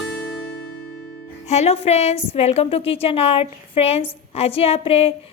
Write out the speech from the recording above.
Hello friends, welcome to Kitchen Art. Friends, આજે આપણે